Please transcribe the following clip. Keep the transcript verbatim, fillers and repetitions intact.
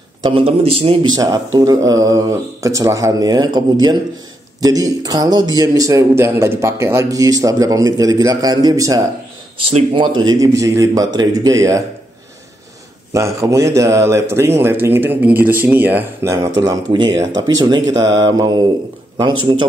Teman-teman di sini bisa atur eh, kecerahannya. Kemudian jadi kalau dia misalnya udah nggak dipakai lagi setelah berapa menit nggak digerakkan, dia bisa sleep mode, jadi dia bisa irit baterai juga ya. Nah, kemudian ada lettering, lettering itu yang pinggir sini ya. Nah, ngatur lampunya ya. Tapi sebenarnya kita mau langsung coba.